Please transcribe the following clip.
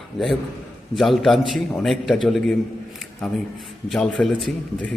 যাই হোক, জাল টানছি, অনেকটা জলে গিয়ে আমি জাল ফেলেছি, দেখি।